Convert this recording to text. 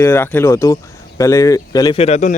રાખેલું હતું, પહેલી પહેલી ફેર હતું ને.